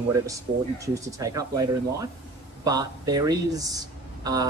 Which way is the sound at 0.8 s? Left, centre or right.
Centre.